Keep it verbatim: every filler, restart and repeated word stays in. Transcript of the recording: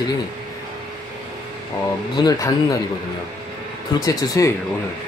어, 문을 닫는 날이거든요. 둘째 주 수요일 오늘.